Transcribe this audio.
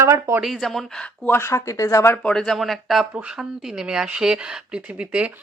যাওয়ার পরেই যেমন কুয়াশা কেটে যাওয়ার পরে যেমন একটা প্রশান্তি নেমে আসে পৃথিবীতে,